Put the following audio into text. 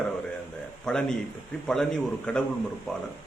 அவர் அந்த பழனியை பற்றி. பழனி ஒரு கடவுள் மறுப்பாளர்.